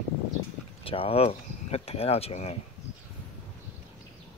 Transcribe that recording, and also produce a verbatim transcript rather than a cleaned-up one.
诚好，彼提头穿的。